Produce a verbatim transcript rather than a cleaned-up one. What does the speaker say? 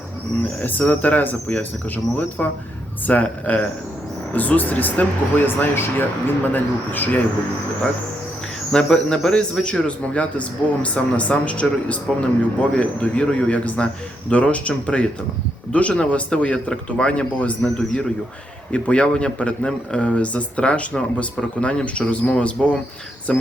Свята Тереза пояснює, каже, молитва — це е, зустріч з тим, кого я знаю, що я, він мене любить, що я його люблю. Так? Не бери звичай розмовляти з Богом сам на сам, щиро і з повним любові, довірою, як з найдорожчим приятелем. Дуже невластиво є трактування Бога з недовірою і появлення перед ним е, за страшно або з переконанням, що розмова з Богом — це.